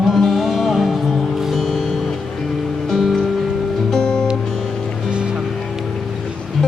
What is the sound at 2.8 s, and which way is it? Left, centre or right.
Music, centre.